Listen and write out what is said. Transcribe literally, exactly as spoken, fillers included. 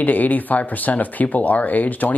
To eighty-five percent of people our age don't